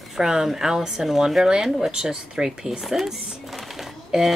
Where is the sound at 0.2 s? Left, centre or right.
Centre.